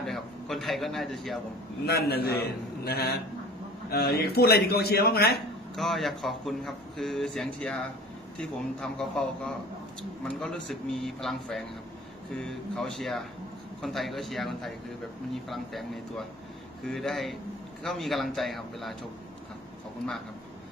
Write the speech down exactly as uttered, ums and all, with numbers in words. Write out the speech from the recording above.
ด้วยครับ คนไทยก็น่าจะเชียร์ผม นั่นน่ะสินะฮะเอออยากพูดอะไรถึงกองเชียร์บ้างไหม ก็อยากขอบคุณครับ คือเสียงเชียร์ที่ผมทำเขาเป้าก็มันก็รู้สึกมีพลังแฝงครับ คือเขาเชียร์คนไทยก็เชียร์คนไทยคือแบบมันมีพลังแฝงในตัว คือได้ก็มีกำลังใจครับเวลาชกครับ ขอบคุณมากครับ